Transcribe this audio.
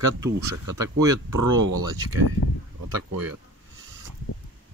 Катушек. Вот такой вот проволочкой. Вот такой вот.